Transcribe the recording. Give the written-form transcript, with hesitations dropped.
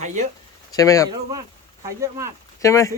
ข่เยอะ ใช่ไหมครับ ไข่เยอะมากไข่เยอะมาก ใช่ไหม